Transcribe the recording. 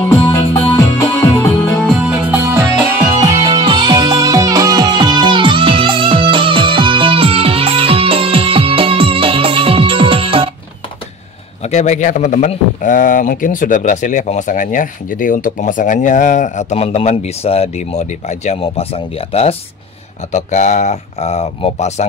Oke, baik ya teman-teman, mungkin sudah berhasil ya pemasangannya. Jadi untuk pemasangannya teman-teman bisa dimodif aja, mau pasang di atas ataukah mau pasang.